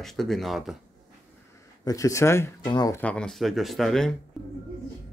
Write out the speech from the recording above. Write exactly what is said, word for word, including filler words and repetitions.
Yaşlı binadır. Və keçək qonaq otağını sizə göstərim.